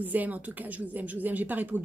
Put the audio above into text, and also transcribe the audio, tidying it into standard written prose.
Je vous aime en tout cas, je vous aime, je vous aime. J'ai pas répondu.